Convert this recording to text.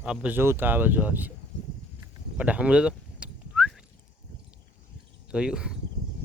આ બાજુ જોઉં તો આ બાજુ આવશે. પણ સમજો તો જોયું.